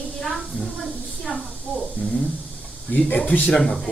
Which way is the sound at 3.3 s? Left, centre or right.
Left.